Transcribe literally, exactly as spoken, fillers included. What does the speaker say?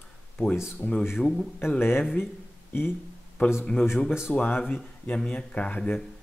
Pois o meu jugo é leve e pois o meu jugo é suave e a minha carga